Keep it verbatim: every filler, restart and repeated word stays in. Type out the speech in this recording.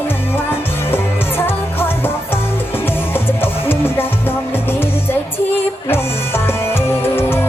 ยังว่างอยากให้เธอคอยบอกฟังดีจะตกหลุมรักน้องดีๆด้วยใจที่ลงไป